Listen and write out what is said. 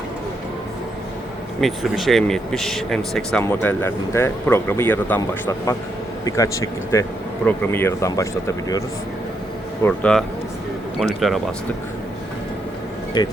Mitsubishi M70, M80 modellerinde programı yarıdan başlatmak. Birkaç şekilde programı yarıdan başlatabiliyoruz. Burada monitöre bastık.